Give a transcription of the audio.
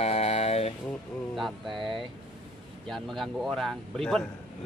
Santai. Jangan mengganggu orang. Beribet.